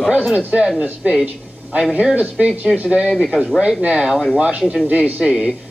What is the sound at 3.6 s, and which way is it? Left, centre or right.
Speech, centre.